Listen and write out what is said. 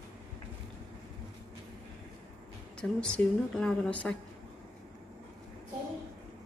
Chấm một xíu nước lau cho nó sạch.